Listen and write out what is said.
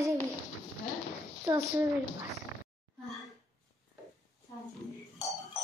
这里，这是मेरे पास।